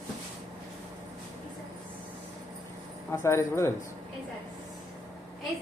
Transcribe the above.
ఆ శారీస్ కూడా తెలుసు. ఏ శారీస్?